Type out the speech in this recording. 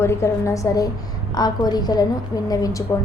కోరికలున్నా సరే ఆ కోరికలను విన్నవించుకోండి.